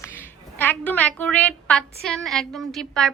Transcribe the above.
একদম অ্যাকুরেট পাচ্ছেন, একদম ডিপ।